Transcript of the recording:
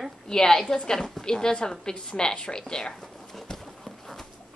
Yeah, it does have a big smash right there.